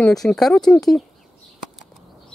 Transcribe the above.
Очень коротенький.